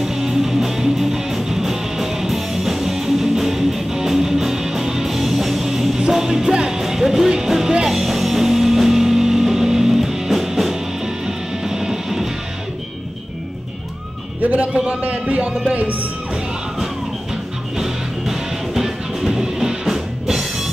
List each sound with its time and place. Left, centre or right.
0.0 s music: centre
14.4 s a sound: right
15.7 s speech: right
16.8 s music: centre